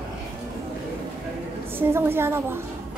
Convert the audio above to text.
신성시 하나 봐.